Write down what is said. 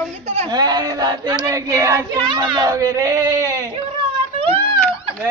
मेरी दादी ने की हंसी मत होगी रे। क्यों रोवे तू?